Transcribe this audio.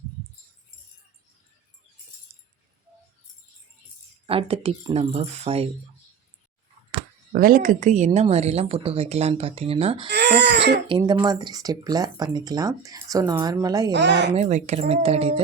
அடுத்த tip number 5, விளக்குக்கு என்ன மாதிரிலாம் பொட்டு வைக்கலான்னு பார்த்தீங்கன்னா, ஃபஸ்ட்டு இந்த மாதிரி ஸ்டெப்பில் பண்ணிக்கலாம். ஸோ நார்மலாக எல்லாருமே வைக்கிற மெத்தட் இது.